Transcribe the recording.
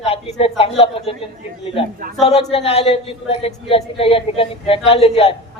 अतिशय चांगल्या पद्धतीने जिंकलेली आहे. सर्वोच्च न्यायालयातली सुद्धा त्याची याचिका या ठिकाणी फेटाळलेली आहे.